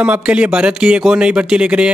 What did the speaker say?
हम आपके लिए भारत की एक और नई भर्ती लेकर आए।